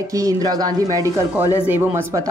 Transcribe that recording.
कि Indira Gandhi medical college एवं अस्पताल।